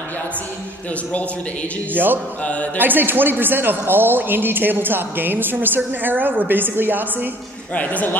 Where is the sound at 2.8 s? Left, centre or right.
Right.